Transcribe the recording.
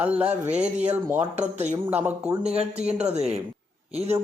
நல்ல வேதியியல் மாற்றத்தையும் நமக்குள் நிகழ்த்துகின்றது. இது.